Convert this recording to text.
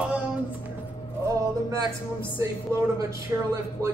Oh, the maximum safe load of a chairlift.